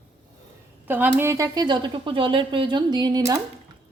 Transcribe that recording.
তো আমি এটাকে যতটুকু জলের প্রয়োজন দিয়ে নিলাম।